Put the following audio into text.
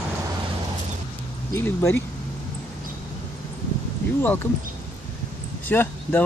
Hey, little buddy. You're welcome. Все, давай.